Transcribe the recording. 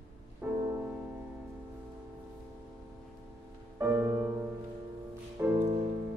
(no speech)